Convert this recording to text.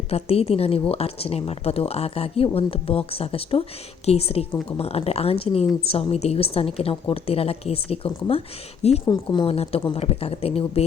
ಪ್ರತಿದಿನ ನೀವು ಅರ್ಚನೆ ಮಾಡ್ಬೋದು. ಹಾಗಾಗಿ ಒಂದು ಬಾಕ್ಸ್ ಆಗಷ್ಟು ಕೇಸರಿ ಕುಂಕುಮ, ಅಂದರೆ ಆಂಜನೇಯ ಸ್ವಾಮಿ ದೇವಸ್ಥಾನಕ್ಕೆ ನಾವು ಕೊಡ್ತೀರಲ್ಲ ಕೇಸರಿ ಕುಂಕುಮ, ಈ ಕುಂಕುಮವನ್ನು ತೊಗೊಂಬರ್ಬೇಕಾಗುತ್ತೆ. ನೀವು ಬೇರೆ.